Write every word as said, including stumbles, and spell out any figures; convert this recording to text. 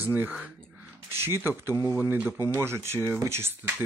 Щіток, тому вони допоможуть вичистити.